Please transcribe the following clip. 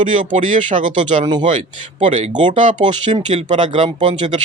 পরিয়ে স্বাগত জানানো হয়। পরে গোটা পশ্চিম খিলপাড়া গ্রাম পঞ্চায়েতের।